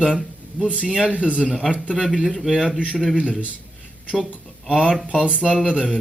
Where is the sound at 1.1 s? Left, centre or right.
Right.